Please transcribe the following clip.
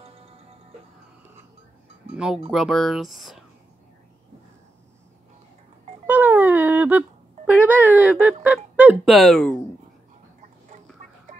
No grubbers.